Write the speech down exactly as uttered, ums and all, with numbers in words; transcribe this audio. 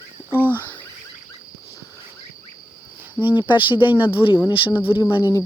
О. Нині перший день на дворі, вони ще на дворі в мене не